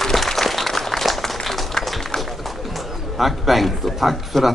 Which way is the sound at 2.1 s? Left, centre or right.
Centre.